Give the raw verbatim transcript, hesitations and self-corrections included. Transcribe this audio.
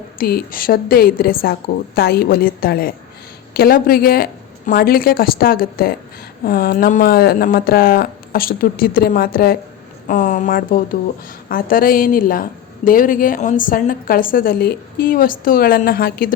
ಭಕ್ತಿ ಶ್ರದ್ಧೆ ಇದ್ದರೆ ಸಾಕು, ತಾಯಿ ಒಲಿಯುತ್ತಾಳೆ. ಕೆಲವೊಬ್ಬರಿಗೆ ಮಾಡಲಿಕ್ಕೆ ಕಷ್ಟ ಆಗುತ್ತೆ. ನಮ್ಮ ನಮ್ಮ ಹತ್ರ ಅಷ್ಟು ದುಡ್ಡಿದ್ದರೆ ಮಾತ್ರ ಮಾಡ್ಬೋದು, ಆ ಥರ ಏನಿಲ್ಲ. ದೇವರಿಗೆ ಒಂದು ಸಣ್ಣ ಕಳಸದಲ್ಲಿ ಈ ವಸ್ತುಗಳನ್ನು ಹಾಕಿದ್ರು.